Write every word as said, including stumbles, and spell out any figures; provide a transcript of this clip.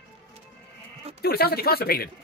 Dude, it sounds like you're constipated.